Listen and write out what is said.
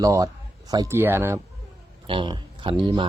หลอดไฟเกียร์นะครับ คันนี้มา